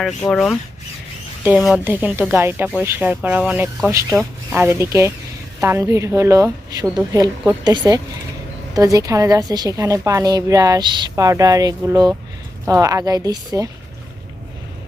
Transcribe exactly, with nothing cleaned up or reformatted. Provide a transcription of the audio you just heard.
আর গরম, এর মধ্যে কিন্তু গাড়িটা পরিষ্কার করা অনেক কষ্ট। আর এদিকে তানভীর হলো শুধু হেল্প করতেছে। তো যেখানে যাচ্ছে সেখানে পানি, ব্রাশ, পাউডার এগুলো আগায় দিচ্ছে।